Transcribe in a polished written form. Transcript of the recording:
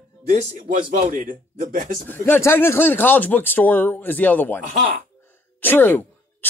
This was voted the best book. No, technically the college bookstore is the other one. Aha. True.